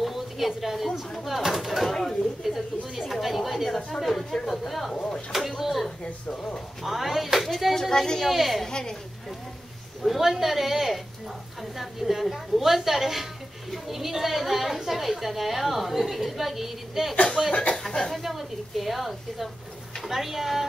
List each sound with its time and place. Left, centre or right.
0.0 s a woman's voice: centre
8.6 s speech: centre
10.0 s a woman's voice: centre
17.1 s speech: left
17.8 s speech: centre
18.2 s a woman's voice: centre